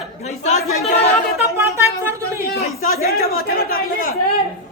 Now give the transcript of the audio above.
घैसास यांच्या उत्तरं न देता पळतायत सर तुम्ही. घैसास यांच्या माथ्यावर टाकलं का?